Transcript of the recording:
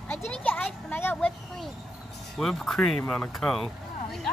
I didn't get ice cream, I got whipped cream. Whipped cream on a cone.